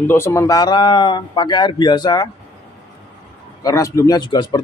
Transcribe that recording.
Untuk sementara pakai air biasa, karena sebelumnya juga seperti